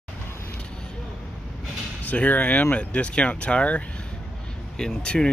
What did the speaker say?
So here I am at Discount Tire, getting two new